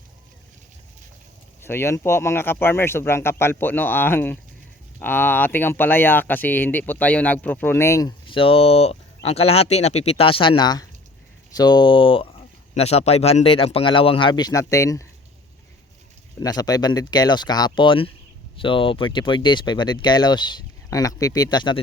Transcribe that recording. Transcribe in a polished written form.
So yun po mga ka-farmer, sobrang kapal po no ang ating ampalaya kasi hindi po tayo nagpro-pruning. So ang kalahati napipitasan na. So nasa 500 ang pangalawang harvest natin. Nasa 500 kilos kahapon. So 44 days, 500 kilos ang napipitas natin.